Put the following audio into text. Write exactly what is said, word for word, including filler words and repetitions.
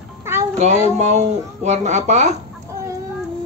Kau mau warna apa?